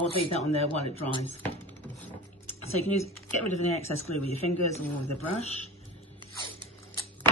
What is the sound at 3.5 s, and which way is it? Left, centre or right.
Speech, left.